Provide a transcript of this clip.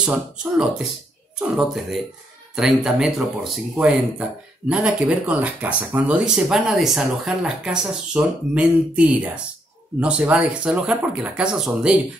Son lotes de 30 metros por 50, nada que ver con las casas. Cuando dice van a desalojar las casas, son mentiras. No se va a desalojar porque las casas son de ellos.